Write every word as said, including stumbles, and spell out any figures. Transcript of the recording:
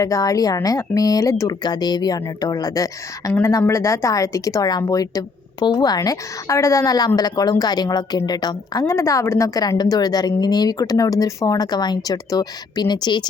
ഭദ്രകാളിയാണ്, മേലെ ദുർഗാദേവിയാണ് കേട്ടോ ഉള്ളത്. അങ്ങനെ നമ്മളിതാ താഴത്തേക്ക് തൊഴാൻ പോയിട്ട് പോവുകയാണ്. അവിടെ ദാ നല്ല അമ്പലക്കുളവും കാര്യങ്ങളൊക്കെ ഉണ്ട് കേട്ടോ. അങ്ങനെ ദാ അവിടെ നിന്നൊക്കെ രണ്ടും തൊഴുതിറങ്ങി. നേവിക്കുട്ടൻ അവിടെ നിന്ന് ഒരു ഫോണൊക്കെ വാങ്ങിച്ചു കൊടുത്തു. പിന്നെ ചേച്ചി.